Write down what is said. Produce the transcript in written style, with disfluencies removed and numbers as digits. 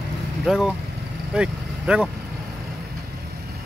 Drago, hey, Drago.